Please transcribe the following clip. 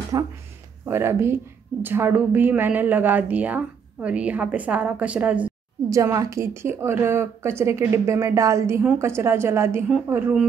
था। और अभी झाड़ू भी मैंने लगा दिया और यहाँ पे सारा कचरा जमा की थी और कचरे के डिब्बे में डाल दी हूँ, कचरा जला दी हूँ। और रूम।